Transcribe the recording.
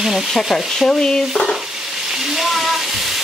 We're going to check our chilies. Yeah.